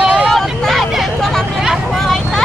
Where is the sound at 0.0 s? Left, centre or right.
Centre.